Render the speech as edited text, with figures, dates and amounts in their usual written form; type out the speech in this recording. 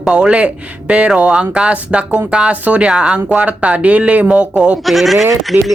Pauli. Pero ang dakong kaso diha, ang kwarta dili mo cooperate, dili.